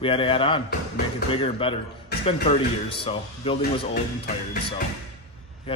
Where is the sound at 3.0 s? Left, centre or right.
Centre.